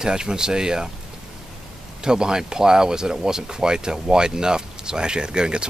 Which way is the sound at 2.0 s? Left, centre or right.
Centre.